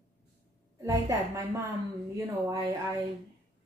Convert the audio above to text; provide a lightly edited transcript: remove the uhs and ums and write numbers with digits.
Like that, my mom, you know, I.